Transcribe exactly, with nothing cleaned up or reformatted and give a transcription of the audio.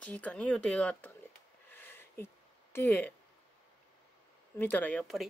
じかに予定があったんで、行って、見たらやっぱり。